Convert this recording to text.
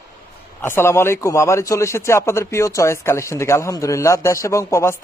আসসালামু আলাইকুম, আবারই চলে এসেছে আপনাদের প্রিয় চয়েস কালেকশন থেকে। আলহামদুলিল্লাহ, দেশ এবং প্রবাস।